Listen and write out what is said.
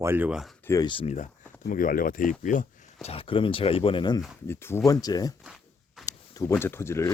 완료가 되어 있습니다. 토목이 완료가 되어 있고요. 자, 그러면 제가 이번에는 이 두 번째 토지를